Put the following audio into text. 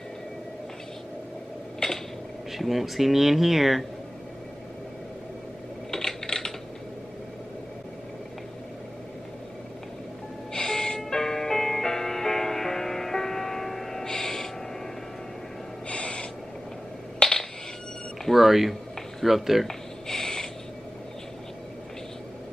She won't see me in here. Where are you? You're up there.